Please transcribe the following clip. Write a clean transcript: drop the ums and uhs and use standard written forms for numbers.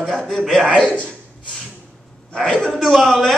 I got this, man. I ain't gonna do all that.